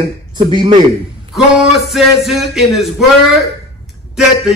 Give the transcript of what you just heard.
To be married. God says in his word that the